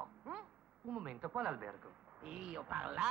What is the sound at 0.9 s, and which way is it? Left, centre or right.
Speech, right.